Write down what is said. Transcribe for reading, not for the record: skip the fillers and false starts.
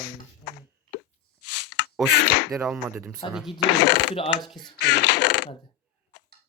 O stickleri alma dedim sana. Hadi gidiyoruz. Bir sürü ağaç kesip geliyoruz. Hadi.